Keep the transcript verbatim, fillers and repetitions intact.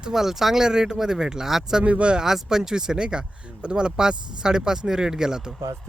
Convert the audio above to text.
तुम्हाला चांगल्या रेटमध्ये भेटला आजचा. मी ब आज पंचवीस आहे नाही का, पण तुम्हाला पाच साडेपाचने रेट गेला तो. पाच.